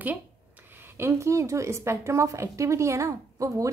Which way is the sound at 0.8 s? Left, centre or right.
Right.